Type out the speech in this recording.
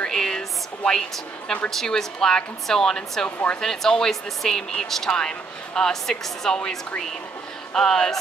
Is white, number 2 is black, and so on and so forth. And it's always the same each time. 6 is always green.